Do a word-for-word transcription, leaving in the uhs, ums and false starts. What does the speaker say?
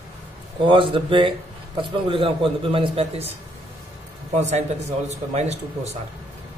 Cos नब्बे पचपन को लिख रहा हूँ कॉस नब्बे माइनस पैंतीस अपॉन साइन पैंतीस whole square minus two cos साठ।